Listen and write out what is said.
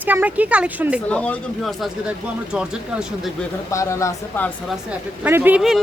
আজকে আমরা কি কালেকশন দেখব? আসসালামু আলাইকুম ভিউয়ার্স, আজকে দেখবো আমরা জর্জেট কালেকশন দেখবো। এখানে পারালা আছে, পার ছাড়া আছে, এক একটা মানে বিভিন্ন।